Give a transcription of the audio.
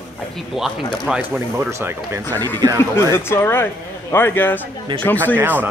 I keep blocking the prize-winning motorcycle, Vince. I need to get out of the way. That's all right. All right, guys. Come see us.